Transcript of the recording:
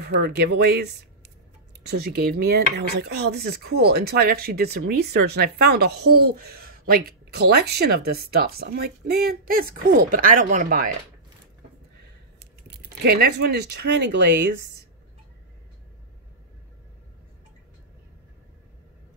Her giveaways. So she gave me it, and I was like, oh, this is cool. Until I actually did some research, and I found a whole, like, collection of this stuff. So I'm like, man, that's cool, but I don't want to buy it. Okay, next one is China Glaze.